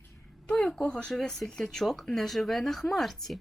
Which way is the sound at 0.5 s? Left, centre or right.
Centre.